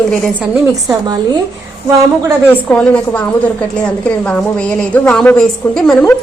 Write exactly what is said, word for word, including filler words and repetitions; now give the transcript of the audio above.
Ingredients అన్నీ mix అవ్వాలి. వాము కూడా వేసుకోవాలి. నాకు వాము దొరకట్లేదు, అందుకే నేను వాము వేయలేదు. వాము వేసుకుంటే మనము.